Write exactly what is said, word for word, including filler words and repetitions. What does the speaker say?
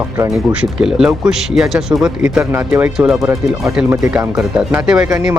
डॉक्टरांनी घोषित केलं. लवकुश याच्यासोबत इतर नातेवाईक सोलापुरातील हॉटेलमध्ये काम करतात. नातेवाईकांनी.